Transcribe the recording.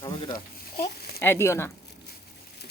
দিও না।